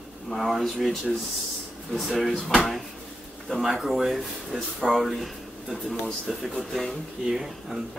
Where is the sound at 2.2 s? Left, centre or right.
Centre.